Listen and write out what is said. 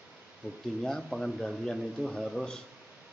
Buktinya pengendalian itu harus.